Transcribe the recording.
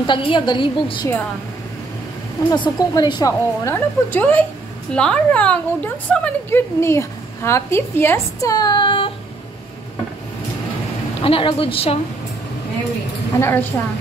Tag iya galibog siya. Ano suko man ni siya oh. Ano po Joy? Larang oh, sa man gyud ni. Happy Fiesta. Anak ra gud siya. Mary. Anak ra siya.